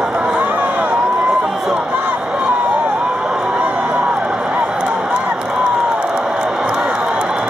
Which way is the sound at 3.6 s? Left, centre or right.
Right.